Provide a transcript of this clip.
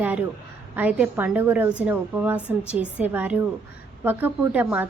అయితే పండుగ రోజున ఉపవాసం చేసేవారు ఒక పూట.